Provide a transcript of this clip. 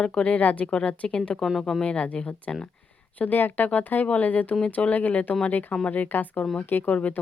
করে রাজি করাচ্ছি, কিন্তু কোনো কমেই রাজি হচ্ছে না। শুধু একটা কথাই বলে যে তুমি চলে গেলে তোমার এই খামারের কাজকর্ম কে করবে?